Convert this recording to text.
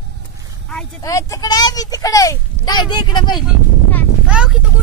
तिकडे, मी तिकडे. डाय दे इकडे पहिली.